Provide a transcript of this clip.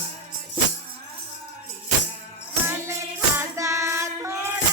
ભલે ખાધા.